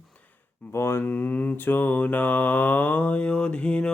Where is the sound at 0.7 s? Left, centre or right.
Left.